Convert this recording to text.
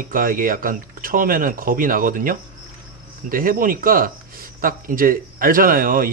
그러니까 이게 약간 처음에는 겁이 나거든요. 근데 해보니까 딱 이제 알잖아요.